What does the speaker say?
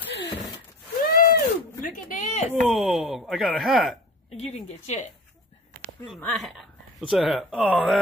Woo! Look at this. Oh, I got a hat. You didn't get shit. This is my hat. What's that hat? Oh,